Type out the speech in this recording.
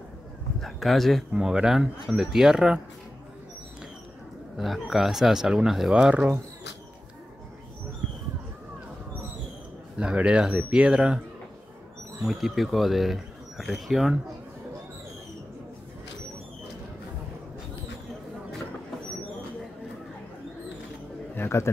Las calles, como verán, son de tierra. Las casas, algunas de barro. Las veredas de piedra, muy típico de la región. Y acá